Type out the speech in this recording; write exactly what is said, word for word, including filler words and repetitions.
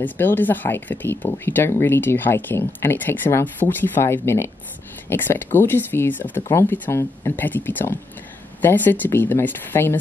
Is billed as a hike for people who don't really do hiking, and it takes around forty-five minutes. Expect gorgeous views of the Grand Piton and Petit Piton. They're said to be the most famous